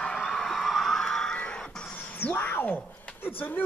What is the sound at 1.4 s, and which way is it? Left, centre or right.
Music, left.